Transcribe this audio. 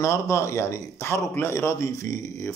النهارده يعني تحرك لا إرادي في.